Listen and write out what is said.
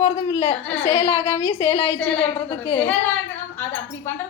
போறதும் இல்ல, sale ஆகாமயே sale ஆயிடுச்சுன்னு சொல்றதுக்கு. சேல் ஆகாம அது அப்படி பண்றது.